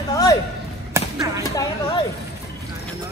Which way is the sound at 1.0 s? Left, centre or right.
Centre.